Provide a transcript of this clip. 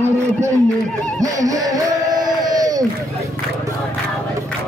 عربية. هي هي هي.